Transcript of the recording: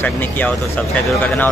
Subscribe नहीं किया हो तो सब्सक्राइब जरूर कर देना।